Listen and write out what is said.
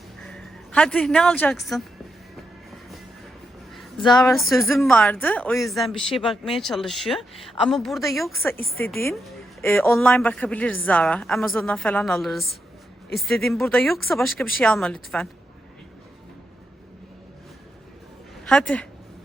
Hadi ne alacaksın? Zara sözüm vardı. O yüzden bir şey bakmaya çalışıyor. Ama burada yoksa istediğin online bakabiliriz Zara. Amazon'dan falan alırız. İstediğin burada yoksa başka bir şey alma lütfen. Hadi.